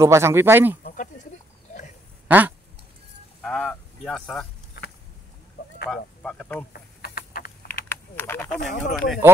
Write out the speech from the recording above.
Pasang pipa ini? Hah? Ah, biasa. Pak Ketum. Pak Ketum yang nyuruh nih.